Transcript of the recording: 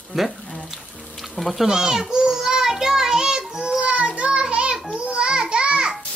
네? 아, 맞잖아. 해 구워줘, 해 구워줘, 해 구워줘.